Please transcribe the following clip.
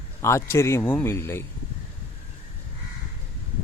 ஆச்சரியமும் இல்லை.